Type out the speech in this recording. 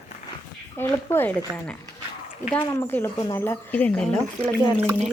എളുപ്പമാണ് എടുക്കാൻ. ഇതാ നമുക്ക് എളുപ്പം. നല്ല ഇതുണ്ടല്ലോ, ഇത് നമ്മളിങ്ങനെ.